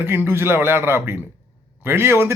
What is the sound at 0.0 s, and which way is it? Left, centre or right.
Speech, right.